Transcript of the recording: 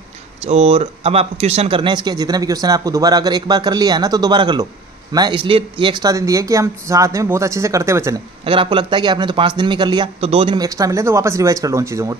और अब आपको क्वेश्चन करने हैं, इसके जितने भी क्वेश्चन है आपको दोबारा अगर एक बार कर लिया है ना तो दोबारा कर लो। मैं इसलिए ये एक्स्ट्रा दिन दिए कि हम साथ में बहुत अच्छे से करते हुए चलें। अगर आपको लगता है कि आपने तो 5 दिन में कर लिया तो 2 दिन में एक्स्ट्रा मिले तो वापस रिवाइज कर लो उन चीज़ों को।